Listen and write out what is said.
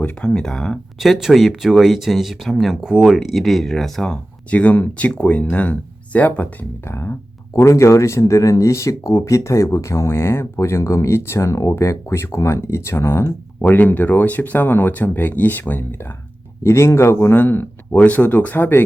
모집합니다. 최초 입주가 2023년 9월 1일이라서 지금 짓고 있는 새 아파트입니다. 고령자 어르신들은 29 B타입의 경우에 보증금 2,599만 2천원, 원림대로 14만 5,120원입니다. 1인 가구는 월소득